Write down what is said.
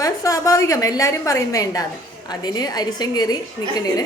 സ്വാഭാവികം, എല്ലാരും പറയും വേണ്ടാന്ന്. അതിന് അരിശം കയറി നിൽക്കണേണ്.